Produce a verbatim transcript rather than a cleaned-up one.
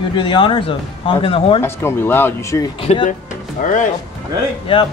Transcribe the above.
You do the honors of honking the horn? That's gonna be loud. You sure you're good Yep. there? All right. Ready? Yep.